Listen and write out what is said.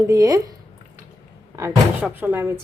দিয়ে আর কি সবসময় আমি।